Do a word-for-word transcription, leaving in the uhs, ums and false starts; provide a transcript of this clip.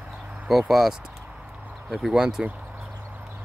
Go fast if you want to.